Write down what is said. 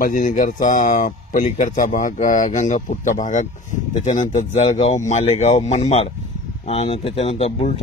संभाजीनगरचा पलीकडचा भाग, गंगापूरचा भागात, त्याच्यानंतर जळगाव, मालेगाव, मनमाड आणि त्याच्यानंतर.